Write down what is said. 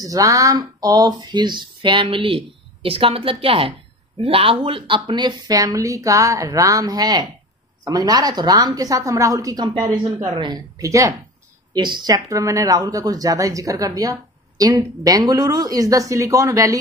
Ram of his family. इसका मतलब क्या है? राहुल अपने फैमिली का राम है। समझ में आ रहा है? तो राम के साथ हम राहुल की कंपैरिजन कर रहे हैं, ठीक है। इस चैप्टर में मैंने राहुल का कुछ ज्यादा ही जिक्र कर दिया। In Bengaluru is the Silicon Valley।